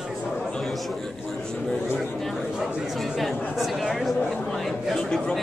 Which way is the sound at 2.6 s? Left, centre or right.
Centre.